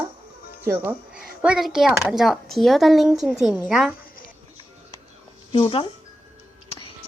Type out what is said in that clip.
지우고 보여드릴게요. 먼저 디어달링 틴트입니다. 요런?